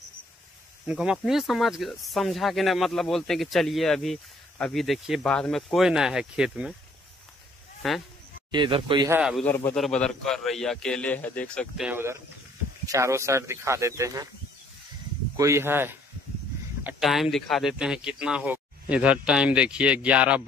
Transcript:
इनको हम अपने समझा के ना मतलब बोलते हैं कि चलिए अभी अभी देखिए बाद में कोई ना है खेत में, हैं। ये इधर कोई है, अब उधर बदर बदर कर रही है, अकेले है, देख सकते हैं। उधर चारों साइड दिखा देते हैं कोई है। टाइम दिखा देते हैं कितना हो। इधर टाइम देखिए 11।